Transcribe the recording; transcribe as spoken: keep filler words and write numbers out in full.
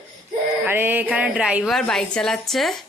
আরে এখানে driver bike চালাচ্ছে।